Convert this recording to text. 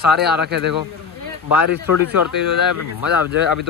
सारे आ रखे हैं। देखो बारिश थोड़ी सी और तेज हो जाए मजा आ जाए। अभी तो।